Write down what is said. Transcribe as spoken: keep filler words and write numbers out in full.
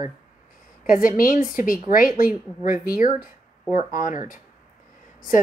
Because it means to be greatly revered or honored. So